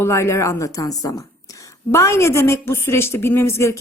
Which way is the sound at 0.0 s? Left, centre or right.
Left.